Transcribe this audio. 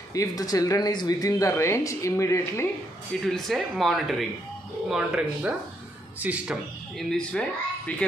If the children is within the range, immediately it will say monitoring the system. In this way we can.